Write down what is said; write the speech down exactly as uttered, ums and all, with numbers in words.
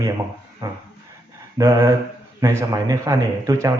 มีหมอ ในสมัยนี้ข้าเนี่ยตู้เจ้า。